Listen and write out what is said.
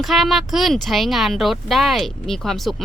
ค่ามากขึ้นใช้งานรถได้มีความสุข